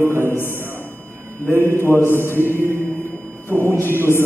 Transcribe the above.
Guys. Land was taken through genocide.